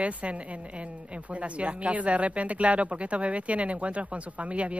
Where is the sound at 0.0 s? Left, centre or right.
Right.